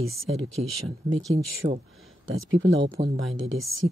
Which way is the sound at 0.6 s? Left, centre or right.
Right.